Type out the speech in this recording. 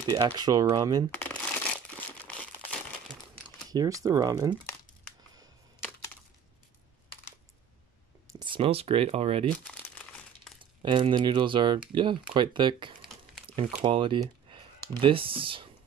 The actual ramen. Here's the ramen. It smells great already. And the noodles are, yeah, quite thick and quality. This